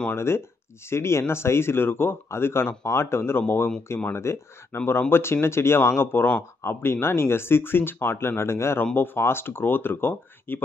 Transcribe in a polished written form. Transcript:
செடி என்ன சைஸில் இருக்கோ அதுக்கான பாட்டு வந்து ரொம்பவே முக்கியமானது. நம்ம ரொம்ப சின்ன செடியாக வாங்க போகிறோம் அப்படின்னா நீங்கள் 6 இன்ச் பாட்டில் நடுங்க, ரொம்ப ஃபாஸ்ட் க்ரோத் இருக்கும். இப்போ.